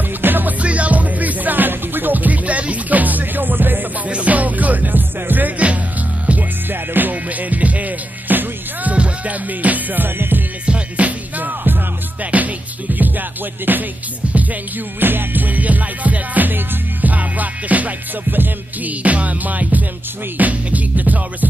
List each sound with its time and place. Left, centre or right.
0.3 s music: right
0.6 s music: right
4.1 s music: right
7.0 s music: right
8.3 s music: right
8.9 s music: right
9.3 s music: right
10.6 s music: right
11.1 s music: right
12.2 s music: right
13.7 s music: right
14.3 s music: right